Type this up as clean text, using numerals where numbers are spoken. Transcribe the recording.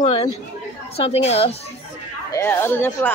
Something else. Yeah, other than fly.